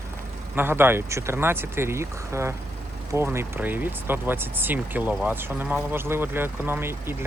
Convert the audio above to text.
Нагадаю, 14 рік, повний привід, 127 кВт, що немало важливо для економії і для